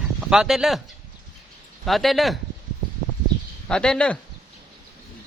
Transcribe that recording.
เป่าเต้นเลย เป่าเต้นเลย เป่าเต้นเลย